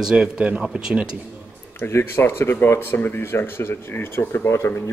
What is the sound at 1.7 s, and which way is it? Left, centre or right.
Speech, left.